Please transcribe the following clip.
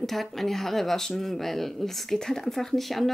Tag meine Haare waschen, weil es geht halt einfach nicht anders.